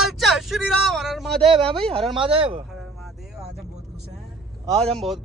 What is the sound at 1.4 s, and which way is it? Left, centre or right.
Speech, centre.